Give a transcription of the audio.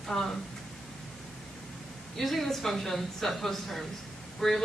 Using this function, set postterms, we're able